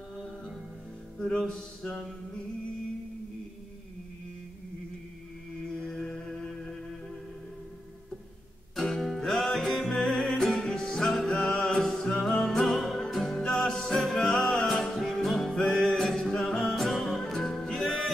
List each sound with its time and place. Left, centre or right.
1.1 s music: centre
1.5 s mantra: centre
5.6 s mantra: centre
6.0 s music: centre
8.7 s music: centre
12.5 s music: centre
13.4 s music: centre